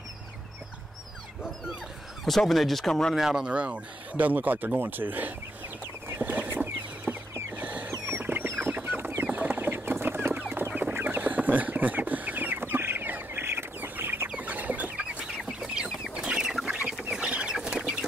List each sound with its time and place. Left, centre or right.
2.2 s speech: centre
3.2 s speech: centre
3.5 s speech: right
6.0 s chicken: right
7.5 s mechanisms: right
8.1 s chicken: right
8.5 s chicken: right
8.7 s chicken: right
10.7 s chicken: right
13.7 s chicken: right
14.4 s chicken: right
15.0 s chicken: centre